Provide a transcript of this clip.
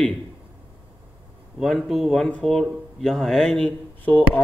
1214 यहाँ है ही नहीं। सो।